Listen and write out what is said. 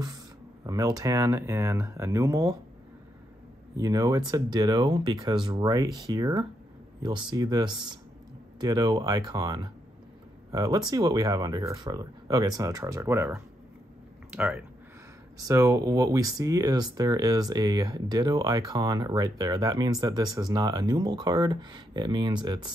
A Meltan and a Numel. You know it's a Ditto because right here, you'll see this Ditto icon. Let's see what we have under here further. Okay, it's another Charizard, whatever. All right. So what we see is there is a Ditto icon right there. That means that this is not a Numel card. It means it's